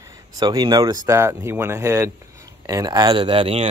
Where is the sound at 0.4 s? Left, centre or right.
Centre.